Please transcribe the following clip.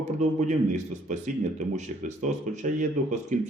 Виправдав будівництво спасіння, тому що Христос, хоча є дух, оскільки